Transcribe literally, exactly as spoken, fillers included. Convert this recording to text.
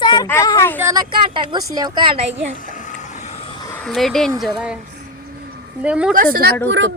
आपण त्याला काटा घुसल्यावर काढाय घ्या. लय डेंजर आहे, लय मोठं झाड होतं.